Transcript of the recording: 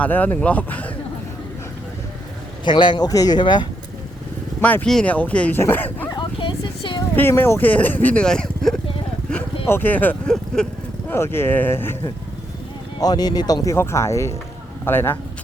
ได้แล้วหนึ่งรอบ แข็งแรงโอเคอยู่ใช่ไหมไม่พี่เนี่ยโอเคอยู่ใช่ไหม โอเคชิว พี่ไม่โอเคเลยพี่เหนื่อย โอเคเหอะ โอเคอ๋อนี่ตรงที่เขาขายอะไรนะ